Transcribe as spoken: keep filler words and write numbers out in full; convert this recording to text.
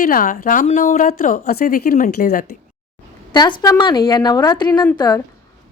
रामनवरात्र असे देखील म्हटले जाते. त्याचप्रमाणे या नवरात्रीनंतर.